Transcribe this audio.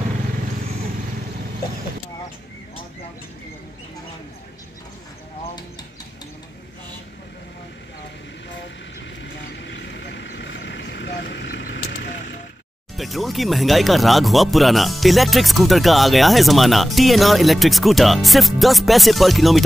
Petrol की महंगाई का राग हुआ पुराना, इलेक्ट्रिक स्कूटर का आ गया है जमाना। TNR electric scooter सिर्फ 10 पैसे पर किलोमीटर।